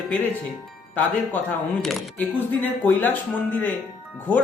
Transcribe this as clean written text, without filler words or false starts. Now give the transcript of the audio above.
পেরেছে তাদের কথা অনুযায়ী 21 দিনের কৈলাস মন্দিরে ঘোর।